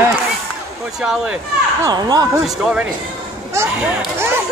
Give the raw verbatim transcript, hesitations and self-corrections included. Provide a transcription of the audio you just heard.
Come on, Charlie. Oh, Mark. You score, innit?